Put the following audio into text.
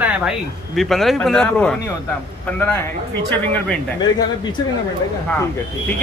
है भाई। V15 V15 pro है। नहीं होता, 15 है, पीछे फिंगरप्रिंट है। मेरे ख्याल में पीछे फिंगरप्रिंट है क्या? हाँ। ठीक है, ठीक।